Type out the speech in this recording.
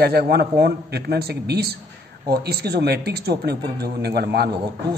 आ जाएगा 1 upon determinant से 20 और इसके जो मैट्रिक्स जो अपने ऊपर जो होने वाला मान होगा 2।